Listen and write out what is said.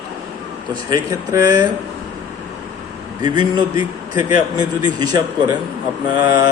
তো সেই ক্ষেত্রে বিভিন্ন দিক থেকে আপনি যদি হিসাব করেন, আপনার